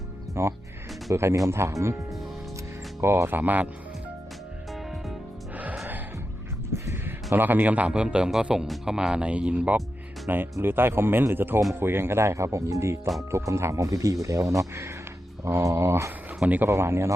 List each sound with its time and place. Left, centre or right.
0.4 s speech: right
3.0 s speech: right
4.7 s music: centre
6.7 s a sound: right
7.3 s speech: right
7.9 s a man's voice: centre
8.6 s speech: centre
8.9 s speech: centre
10.2 s speech: right
16.4 s speech: right
16.6 s speech: right